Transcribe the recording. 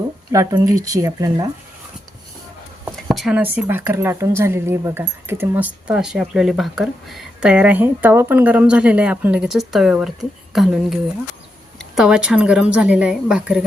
लाटून घ्यायची आपल्याला. छान अशी भाकर लाटून झालेली आहे बघा, किती मस्त अशी आपल्याला भाकर तयार आहे. तवा पण गरम झालेला आहे, आपण लगेचच तव्यावरती घालून घेऊया. तवा छान गरम झालेला आहे, भाकर.